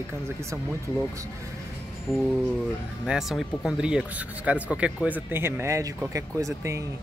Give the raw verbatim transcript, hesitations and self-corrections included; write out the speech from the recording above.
Americanos aqui são muito loucos por, né, são hipocondríacos. Os caras, qualquer coisa tem remédio, qualquer coisa tem.